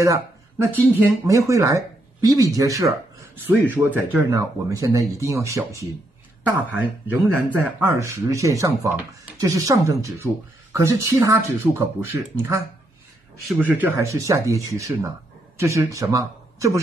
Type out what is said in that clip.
的，那今天没回来，比比皆是。所以说在这儿呢，我们现在一定要小心。大盘仍然在20日线上方，这是上证指数，可是其他指数可不是。你看，是不是这还是下跌趋势呢？这是什么？这不是。